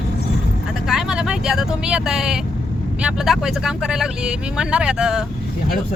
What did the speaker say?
आता काय मला माहिती, आता तुम्ही येत आहे, मी आपलं दाखवायचं काम करायला लागली, मी म्हणणार आहे आता. ते हडपसर.